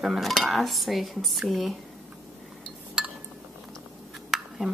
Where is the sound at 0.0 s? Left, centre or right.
Centre.